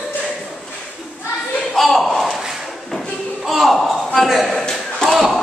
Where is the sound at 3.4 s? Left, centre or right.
Centre.